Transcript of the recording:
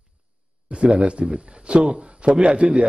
It's still an estimate. So for me, I think the